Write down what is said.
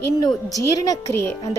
ಇನ್ನು ಜೀರ್ಣಕ್ರಿಯೆ ಅಂದರೆ.